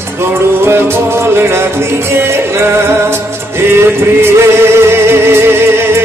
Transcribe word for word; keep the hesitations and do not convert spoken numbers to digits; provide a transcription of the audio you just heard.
तोड़ुआ बोलड़ा दिए ना ए प्रिय।